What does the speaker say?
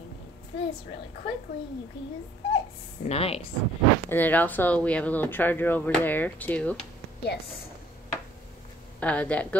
This really quickly, you can use this. Nice. And then also we have a little charger over there too. Yes. That